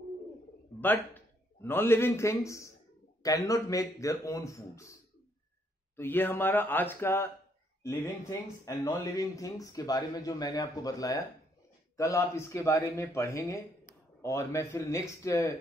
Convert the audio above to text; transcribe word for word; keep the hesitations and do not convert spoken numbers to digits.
But non living things can not make their own foods. तो ये हमारा आज का living things and non living things के बारे में जो मैंने आपको बतलाया। कल आप इसके बारे में पढ़ेंगे और मैं फिर नेक्स्ट।